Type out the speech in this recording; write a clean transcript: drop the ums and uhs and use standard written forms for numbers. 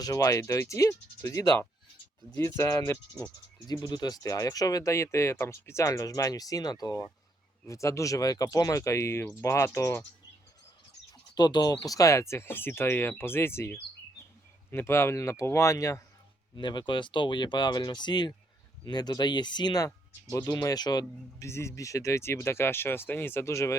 Споживає дерті, тоді да. Тоді це не, ну, тоді будуть рости. А якщо ви даєте там спеціально жменю сіна, то це дуже велика помилка, і багато хто допускає цих всі три позиції. Неправильне напування, не використовує правильно сіль, не додає сіна, бо думає, що з'їсть більше дерті, буде краще рости. Ні, це дуже